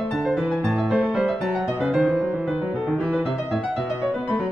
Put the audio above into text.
(no speech)